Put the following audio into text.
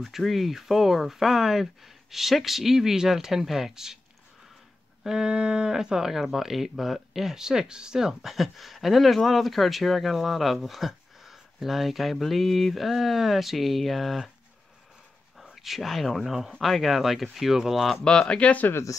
3, 4, 5, 6 Eevees out of 10 packs. I thought I got about 8, but yeah, 6 still. And then there's a lot of other cards here I got a lot of. Like, I believe, let's see, I don't know. I got like a few of a lot, but I guess if it's a